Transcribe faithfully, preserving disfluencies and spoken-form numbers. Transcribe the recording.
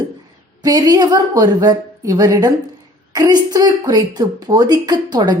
பெரியவர் ஒருவர் இவரிடம் கிறிஸ்துவை குறித்து போதிக்கத் தொடங்கினார்.